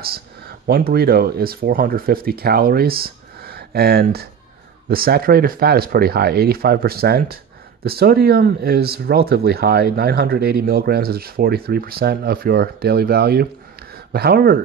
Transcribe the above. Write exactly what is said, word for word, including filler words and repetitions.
One burrito is four hundred fifty calories, and the saturated fat is pretty high, eighty-five percent. The sodium is relatively high, nine hundred eighty milligrams is forty-three percent of your daily value. But however,